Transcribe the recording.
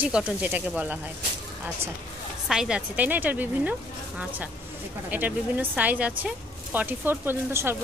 Cotton যেটাকে বলা হয়। আচ্ছা, সাইজ আছে তাই না এটার বিভিন্ন? আচ্ছা, এটার বিভিন্ন সাইজ আছে, 44 পর্যন্ত।